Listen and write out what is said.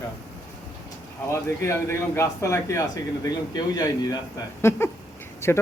হাওয়া দেখে আমি দেখলাম গাছতলা কে আসে কিনা, দেখলাম কেউ যায়নি রাস্তায়। ছোট।